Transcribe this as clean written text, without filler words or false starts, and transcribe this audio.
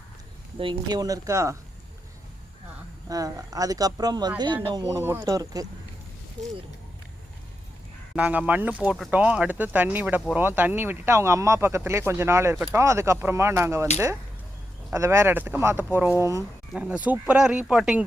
இதோ இங்கே ஒன்று இருக்கா? அதுக்கப்புறம் வந்து இன்னும் 3 மொட்டும் இருக்குது. நாங்கள் மண் போட்டுட்டோம். அடுத்து தண்ணி விட போகிறோம். தண்ணி விட்டுட்டு அவங்க அம்மா பக்கத்துலேயே கொஞ்ச நாள் இருக்கட்டும். அதுக்கப்புறமா நாங்கள் வந்து அதை வேறு இடத்துக்கு மாற்ற போகிறோம். நாங்கள் சூப்பராக ரீபாட்டிங்.